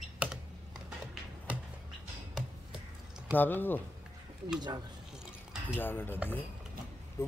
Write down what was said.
ना तो जी जागड़। जागड़ दिए।